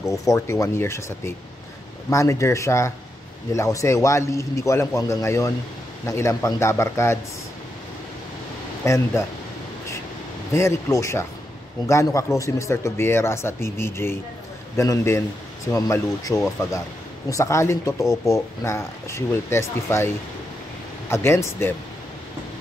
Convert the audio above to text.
Ago, 41 years siya sa tape. Manager siya nila Jose Wally, hindi ko alam kung hanggang ngayon, ng ilang pang Dabarkads. And very close siya. Kung gaano ka-close si Mr. Tuviera sa TVJ, ganun din si Ma'am Malu Choa Fagar. Kung sakaling totoo po na she will testify against them,